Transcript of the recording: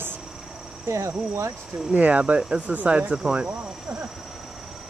Yeah, who wants to? Yeah, but that's besides the point.